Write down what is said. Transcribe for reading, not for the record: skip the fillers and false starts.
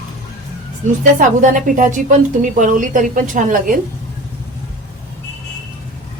नुसत्या साबुदाणा पिठाची पण तुम्ही बनवली तरी पण छान लागेल.